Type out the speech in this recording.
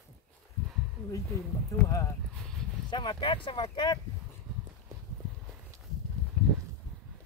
Đi tìm Bạch Thu Hà. Sa mạc cát, sa mạc cát.